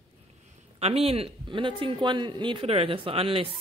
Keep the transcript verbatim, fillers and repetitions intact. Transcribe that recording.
I mean, I don't think one need for the register unless.